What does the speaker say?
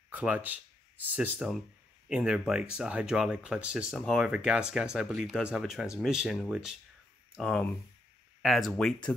clutch system in their bikes, a hydraulic clutch system. However, GasGas, I believe, does have a transmission, which adds weight to